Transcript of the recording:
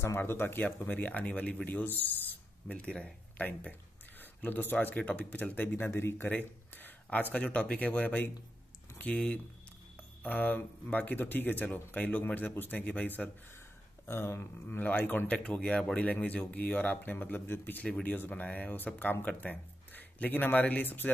मार दो ताकि आपको मेरी आने वाली वीडियोस मिलती रहे टाइम पे। चलो दोस्तों, आज के टॉपिक पे चलते हैं बिना देरी करे। आज का जो टॉपिक है वो है भाई कि बाकी तो ठीक है, चलो कई लोग मेरे से पूछते हैं कि भाई सर मतलब आई कांटेक्ट हो गया, बॉडी लैंग्वेज होगी और आपने मतलब जो पिछले वीडियोस बनाए हैं वो सब काम करते हैं, लेकिन हमारे लिए सबसे